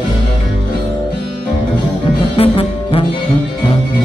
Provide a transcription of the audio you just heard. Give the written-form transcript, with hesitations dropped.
(no speech)